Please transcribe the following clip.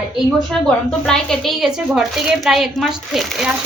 এই বছর গরম তো প্রায় কেটেই গেছে, ঘর থেকে প্রায় এক মাস থেকে।